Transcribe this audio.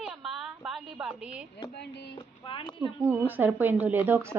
అమ్మా బాండి బాండి. ఉప్పు సరిపోయిందో లేదో ఒకసారి.